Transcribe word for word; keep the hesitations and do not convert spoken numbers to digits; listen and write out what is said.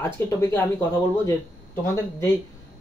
আজকের টপিকে আমি কথা বলবো যে তোমাদের যেই।